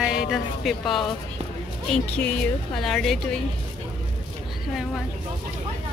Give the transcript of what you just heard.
The people in queue, what are they doing?